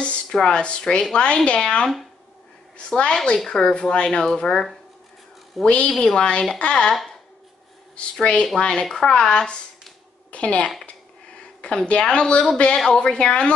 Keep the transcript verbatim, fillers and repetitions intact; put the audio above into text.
Draw a straight line down, slightly curved line over, wavy line up, straight line across, connect. Come down a little bit over here on the